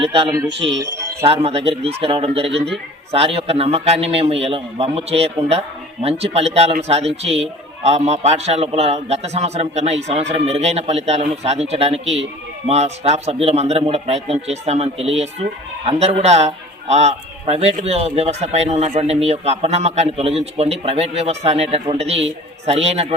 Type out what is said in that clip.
ఫలితాలను చూసి సార్ మా దగ్గరికి తీసుకురావడం జరిగింది. సార్ యొక్క నమ్మకాన్ని మేము ఎలా వమ్ము చేయకుండా మంచి ఫలితాలను సాధించి మా పాఠశాల లోపల గత సంవత్సరం కన్నా ఈ సంవత్సరం మెరుగైన ఫలితాలను సాధించడానికి మా స్టాఫ్ సభ్యులం అందరం కూడా ప్రయత్నం చేస్తామని తెలియజేస్తూ, అందరూ కూడా ఆ ప్రైవేట్ వ్యవస్థ పైన ఉన్నటువంటి మీ యొక్క అపనమ్మకాన్ని తొలగించుకోండి. ప్రైవేట్ వ్యవస్థ అనేటటువంటిది సరి అయినటువంటి.